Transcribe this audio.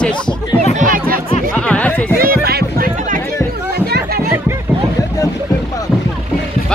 Church.